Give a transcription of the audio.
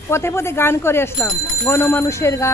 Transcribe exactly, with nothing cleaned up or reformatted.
পথে পথে গান করে আসলাম, গণমানুষের গান।